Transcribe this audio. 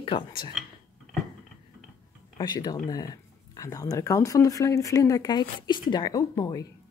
Kanten. Als je dan aan de andere kant van de vlinder kijkt, is die daar ook mooi.